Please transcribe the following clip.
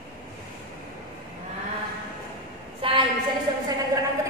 Nah, saya misalnya sudah misalkan gerakan.